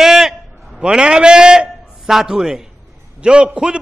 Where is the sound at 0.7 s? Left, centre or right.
Centre.